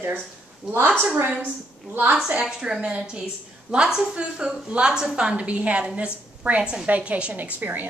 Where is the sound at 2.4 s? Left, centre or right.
Centre.